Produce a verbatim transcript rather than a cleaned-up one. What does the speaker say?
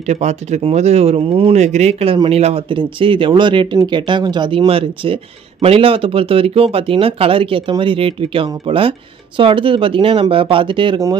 பார்த்துட்டு இருக்கும்போது ஒரு மூணு கிரே கலர் மணிலா வாத்து இருந்துச்சு. இது எவ்வளோ ரேட்டுன்னு கேட்டால் கொஞ்சம் அதிகமாக இருந்துச்சு. மணிலா வாத்தை பொறுத்த வரைக்கும் பார்த்தீங்கன்னா கலருக்கு ஏற்ற மாதிரி ரேட் விற்குவாங்க போல். ஸோ அடுத்தது பார்த்திங்கன்னா நம்ம பார்த்துட்டே இருக்கும்போது.